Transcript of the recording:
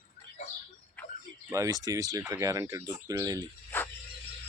22-23 litre guaranteed दूध पिळलेली.